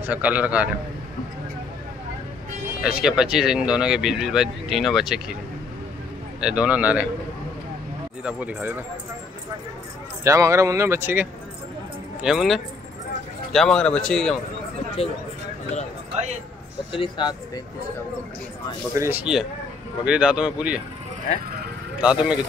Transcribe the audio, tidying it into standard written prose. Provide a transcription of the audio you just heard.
अच्छा कलर का है इसके 25, इन दोनों के 20-20 भाई, तीनों बच्चे खीरे, ये दोनों नर हैं जी। आपको दिखा देते हैं क्या मांग रहा है मुन्ने बच्चे के। ये मुन्ने क्या मांग रहा है बच्चे के? क्या मांग रहा है बच्चे को? बकरी 7 35 का। बकरी इसकी है, बकरी दांतों में पूरी है? दांतों में।